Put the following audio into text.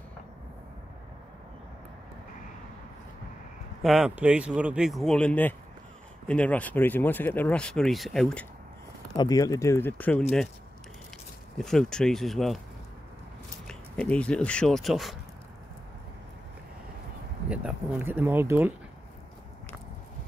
Ah, please, we've got a big hole in the raspberries, and once I get the raspberries out, I'll be able to do the prune the fruit trees as well. Get these little shorts off. Get that one, get them all done.